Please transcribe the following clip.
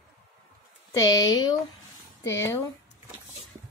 Tail, tail.